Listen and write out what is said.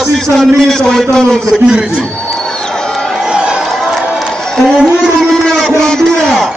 Assistant Minister wa Internal Security. Uhuru, mimi nakuambia.